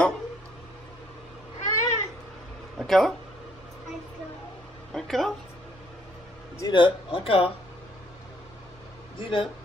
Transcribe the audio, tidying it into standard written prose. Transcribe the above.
Encore? Encore? Dis-le, encore. Dis-le.